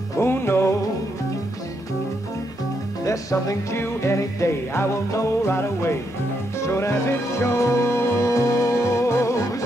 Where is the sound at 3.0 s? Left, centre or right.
Left.